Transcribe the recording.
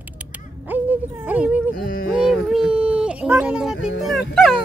Ay, ay, ay, ay, ay, ay.